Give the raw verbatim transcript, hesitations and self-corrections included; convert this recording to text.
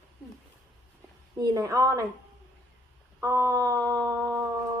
Nhìn này, O này. O.